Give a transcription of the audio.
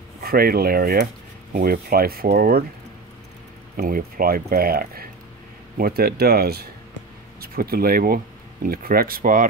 Cradle area, and we apply forward and we apply back. What that does is put the label in the correct spot.